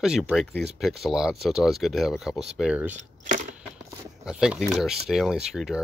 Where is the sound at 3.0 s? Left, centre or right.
Right.